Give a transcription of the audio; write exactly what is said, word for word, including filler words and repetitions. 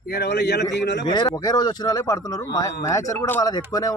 వేరే ఒకే రోజు వచ్చిన వాళ్ళే పడుతున్నారు. మ్యాచర్ కూడా వాళ్ళది ఎక్కువనే.